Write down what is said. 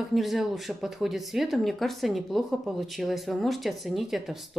Как нельзя лучше подходит цвету, мне кажется, неплохо получилось. Вы можете оценить это в